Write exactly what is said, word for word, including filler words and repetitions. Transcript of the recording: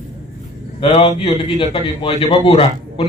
Ndayon ki olikinye takemwoe chebo kura.